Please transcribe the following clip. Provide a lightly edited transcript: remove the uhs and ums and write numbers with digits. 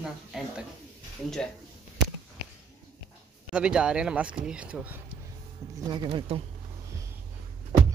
And तक enjoy. अभी जा रहे हैं नमाज के लिए, तो जाके मिलता हूँ।